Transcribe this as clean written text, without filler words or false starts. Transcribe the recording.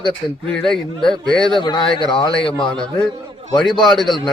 கீழே இந்த வேத விநாயகர் ஆலயமானது வழிபாடுகள்.